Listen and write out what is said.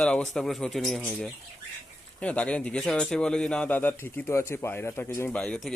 তার অবস্থা পুরো শোচনীয় হয়ে যায়। হ্যাঁ, তাকে যখন জিজ্ঞাসা করে সে বলে যে না দাদা ঠিকই তো আছে, পায়রাটাকে যে আমি বাইরে থেকে।